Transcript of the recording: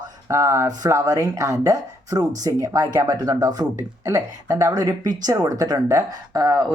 Flowering and fruiting. വായിക്കാൻ പറ്റുന്നുണ്ടോ? Fruiting അല്ലേ? എന്നിട്ട് അവിടെ ഒരു പിക്ചർ കൊടുത്തിട്ടുണ്ട്.